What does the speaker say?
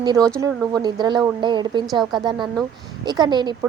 ఇన్ని రోజులు నువ్వు నిద్రలో ఉండే ఏడిపించావు కదా నన్ను, ఇక నేనిప్పుడు.